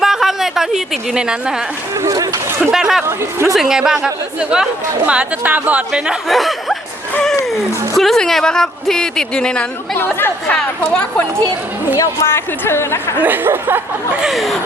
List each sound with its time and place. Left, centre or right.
0.0 s a sound: centre
2.0 s speech: right
2.7 s speech: centre
3.1 s speech: right
3.5 s speech: centre
5.9 s speech: centre
7.9 s speech: centre
11.9 s speech: left
13.1 s speech: right
14.1 s speech: centre
14.3 s speech: centre